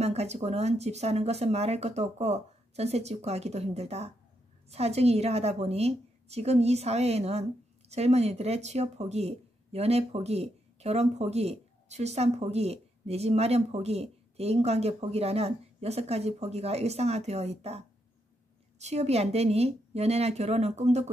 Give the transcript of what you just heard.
가지고는 집 사는 것은 말할 것도 없고 전셋집 구하기도 힘들다. 사정이 이러하다 보니 지금 이 사회에는 젊은이들의 취업 포기, 연애 포기, 결혼 포기, 출산 포기, 내 집 마련 포기, 대인관계 포기라는 6가지 포기가 일상화되어 있다. 취업이 안 되니 연애나 결혼은 꿈도